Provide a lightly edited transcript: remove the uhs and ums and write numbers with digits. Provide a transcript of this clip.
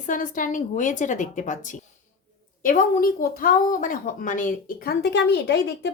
Misunderstanding হয়েছে এটা দেখতে পাচ্ছি। এবং উনি কোথাও মানে মানে এখান থেকে আমি এটাই দেখতে।